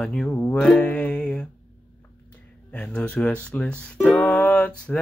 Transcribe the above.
Your way, and those restless thoughts.